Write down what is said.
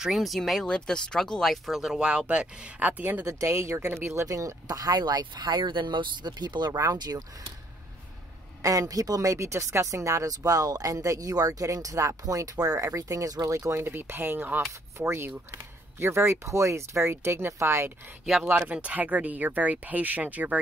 Dreams. You may live the struggle life for a little while, but at the end of the day, you're going to be living the high life, higher than most of the people around you. And people may be discussing that as well, and that you are getting to that point where everything is really going to be paying off for you. You're very poised, very dignified. You have a lot of integrity. You're very patient. You're very